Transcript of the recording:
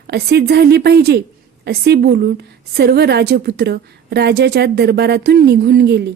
असेच झाले पाहिजे. असे बोलून सर्व राजपुत्र राजाच्या दरबारातून निघून गेले.